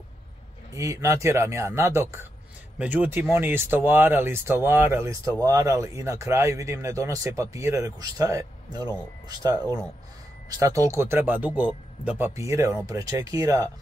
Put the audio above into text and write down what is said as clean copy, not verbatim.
I natjeram ja na dok. Međutim, oni istovarali, istovarali, istovarali i na kraju vidim ne donose papire. Rekao, šta je? Ono, šta toliko treba dugo da papire, ono, prečekira?